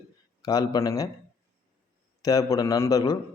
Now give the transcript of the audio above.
கால் பண்ணுங்கள். தேவைப்படும் நண்பர்கள்.